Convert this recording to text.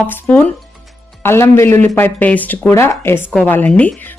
Half spoon అల్లం వెల్లుల్లిపాయ paste కూడా వేసుకోవాలండి.